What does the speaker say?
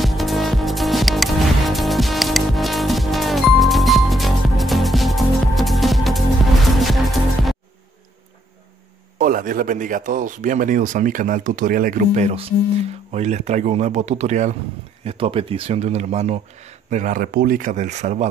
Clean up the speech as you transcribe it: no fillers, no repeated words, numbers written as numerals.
Hola, Dios les bendiga a todos. Bienvenidos a mi canal Tutoriales Gruperos. Hoy les traigo un nuevo tutorial. Esto a petición de un hermano de la República del Salvador.